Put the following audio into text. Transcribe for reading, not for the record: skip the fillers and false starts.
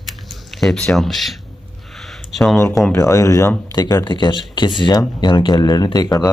Hepsi yanmış. Şimdi onları komple ayıracağım. Teker teker keseceğim. Yanık yerlerini tekrardan.